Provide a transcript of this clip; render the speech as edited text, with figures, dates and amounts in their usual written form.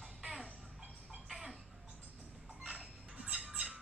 M. M.